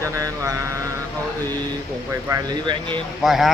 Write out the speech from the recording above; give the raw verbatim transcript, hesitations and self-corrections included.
Cho nên là thôi thì cũng phải vài lý với anh em. Vài.